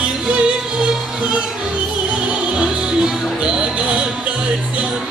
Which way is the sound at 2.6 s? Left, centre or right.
Right.